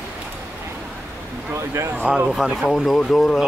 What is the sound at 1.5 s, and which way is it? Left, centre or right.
Speech, right.